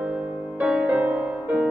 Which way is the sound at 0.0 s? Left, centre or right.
Centre.